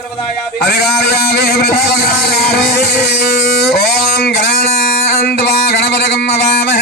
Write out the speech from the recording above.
అధికార్యామి. ఓం గణానాం త్వా గణపతిగం.